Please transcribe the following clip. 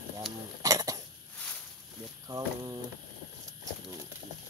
Em biết không? Dù.